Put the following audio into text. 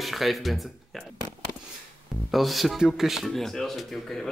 Geven, Bente. Ja. Dat was een subtiel kusje. Ja. Dat is heel subtiel kusje.